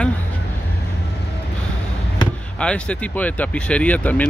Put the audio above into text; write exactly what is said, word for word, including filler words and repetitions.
A este tipo de tapicería también.